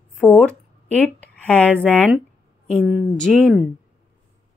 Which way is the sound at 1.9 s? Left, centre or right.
Centre.